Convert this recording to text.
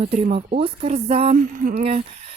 Отримав Оскар за.